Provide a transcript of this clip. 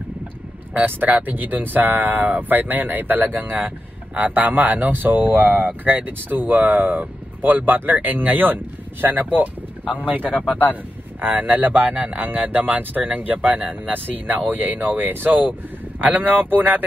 Strategy dun sa fight na yun ay talagang tama, ano. So credits to Paul Butler, and ngayon siya na po ang may karapatan na labanan ang The Monster ng Japan na si Naoya Inoue. So alam naman po natin.